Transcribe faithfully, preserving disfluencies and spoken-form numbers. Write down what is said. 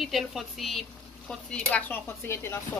Kite l fon ti, fon ti pwason fon ti rete nan sòs.